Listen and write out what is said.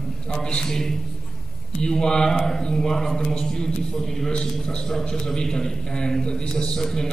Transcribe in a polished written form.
Obviously, you are in one of the most beautiful university infrastructures of Italy, and this has certainly